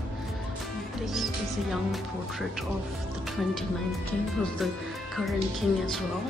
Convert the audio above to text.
This is a young portrait of the 29th king, who's the current king as well.